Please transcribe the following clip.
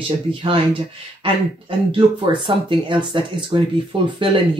Behind and look for something else that is going to be fulfilling.